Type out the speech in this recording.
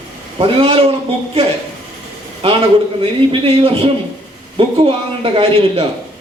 14ഓളം book ആണ് കൊടുക്കുന്നത്. ഇനി പിന്നെ ഈ വർഷം ബുക്ക് വാങ്ങേണ്ട കാര്യമില്ല.